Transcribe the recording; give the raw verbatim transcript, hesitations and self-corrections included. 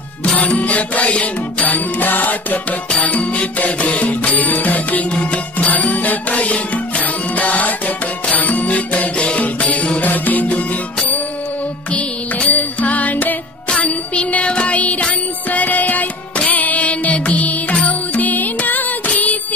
මණ්ඩපයෙන් චණ්ඩාටප චණ්ඩිත වේ හිරු රජිනුගේ. මණ්ඩපයෙන් චණ්ඩාටප චණ්ඩිත වේ හිරු රජිනුගේ. කෝකිල හඬ කන් පිනවයි රන් ස්වරයයි රෑන ගිරව් දෙන ගීත.